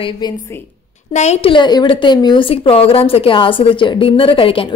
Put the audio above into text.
Arabian Sea. നൈറ്റിൽ ഇവിടുത്തെ music programmes ഒക്കെ ആസ്വദിച്ച് ഡിന്നർ കഴിക്കാൻ.